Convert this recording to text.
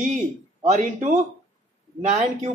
और इंटू 9 के।